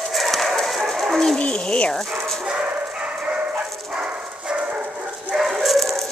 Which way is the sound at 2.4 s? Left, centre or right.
Right.